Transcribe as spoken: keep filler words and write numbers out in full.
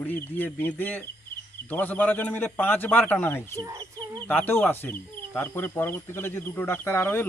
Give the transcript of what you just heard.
দড়ি দিয়ে বেঁধে দশ বারো জন মিলে পাঁচবার টানা হয়েছে, তাতেও আসেনি। তারপরে পরবর্তীকালে যে দুটো ডাক্তার আরও এলো।